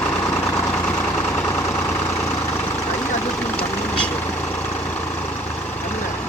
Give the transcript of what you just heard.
Ai adu kum bam ni. Kumna.